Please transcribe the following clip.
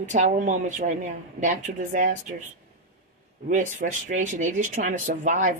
Tower moments right now. Natural disasters. Risk, frustration. They just trying to survive.